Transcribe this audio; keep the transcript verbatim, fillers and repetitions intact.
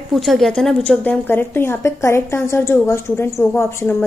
पूछा गया था ना which of them correct, तो यहाँ पे करेक्ट आंसर जो होगा स्टूडेंट वो होगा ऑप्शन नंबर।